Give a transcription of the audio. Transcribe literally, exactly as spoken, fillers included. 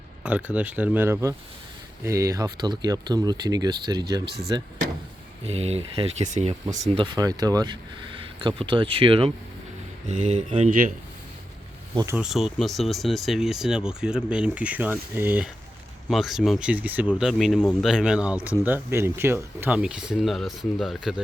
Arkadaşlar merhaba. E, haftalık yaptığım rutini göstereceğim size. E, herkesin yapmasında fayda var. Kaputu açıyorum. E, önce motor soğutma sıvısının seviyesine bakıyorum. Benimki şu an e, maksimum çizgisi burada, minimum da hemen altında. Benimki tam ikisinin arasında arkadaşlar.